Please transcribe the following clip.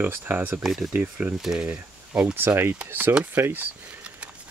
Just has a bit of different outside surface.